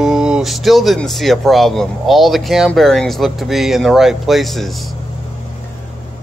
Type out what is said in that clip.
Still didn't see a problem. All the cam bearings look to be in the right places.